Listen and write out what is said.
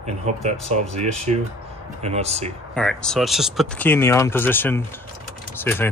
and hope that solves the issue. And let's see. All right, so let's just put the key in the on position, see if